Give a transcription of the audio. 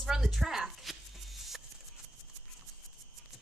Run the track.